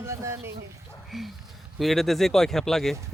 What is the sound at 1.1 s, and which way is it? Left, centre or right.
A man's voice, centre.